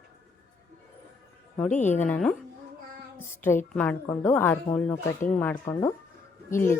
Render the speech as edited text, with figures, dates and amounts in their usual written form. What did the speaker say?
ನೋಡಿ, ಈಗ ನಾನು ಸ್ಟ್ರೈಟ್ ಮಾಡಿಕೊಂಡು ಆರ್ಮ್ಹೋಲ್ನು ಕಟಿಂಗ್ ಮಾಡಿಕೊಂಡು ಇಲ್ಲಿ.